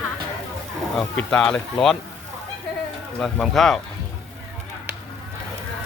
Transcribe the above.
เอาปิดตาเลยร้อน มาหม่ำข้าว